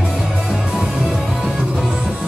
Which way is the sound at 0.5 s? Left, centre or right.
Centre.